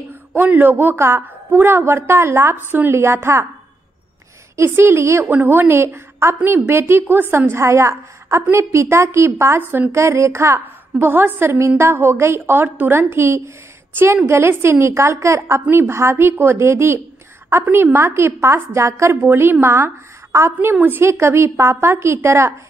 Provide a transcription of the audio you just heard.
उन लोगों का पूरा वार्तालाप सुन लिया था, इसीलिए उन्होंने अपनी बेटी को समझाया। अपने पिता की बात सुनकर रेखा बहुत शर्मिंदा हो गई और तुरंत ही चेन गले से निकालकर अपनी भाभी को दे दी। अपनी माँ के पास जाकर बोली, माँ, आपने मुझे कभी पापा की तरह।